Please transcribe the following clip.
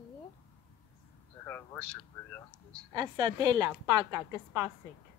Ոչ շփվերի, ախպեր։ Ասա դե լավ, պակա, կսպասենք։